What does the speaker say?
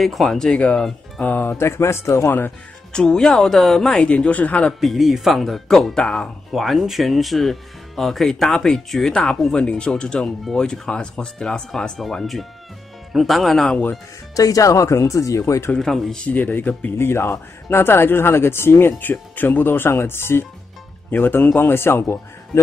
一款这个Deckmaster 的话呢，主要的卖点就是它的比例放的够大，完全是可以搭配绝大部分领袖之证 Voyager Class 或是 Deluxe Class 的玩具。那当然啦，我这一家的话，可能自己也会推出他们一系列的一个比例了啊。那再来就是它的一个漆面，全部都上了漆，有个灯光的效果。